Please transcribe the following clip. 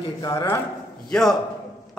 के कारण यह।